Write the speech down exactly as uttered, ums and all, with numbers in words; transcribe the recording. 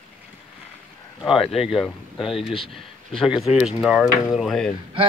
All right, there you go. Now you just, just hook it through his gnarly little head.